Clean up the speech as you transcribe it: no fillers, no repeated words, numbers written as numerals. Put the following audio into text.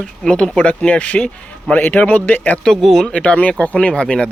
নতুন প্রোডাক্ট নিয়ে আসছি, মানে এটার মধ্যে এত গুণ, এটা আমি কখনোই ভাবি না।